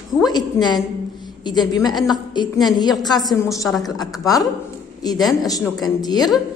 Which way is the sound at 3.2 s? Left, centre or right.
Centre.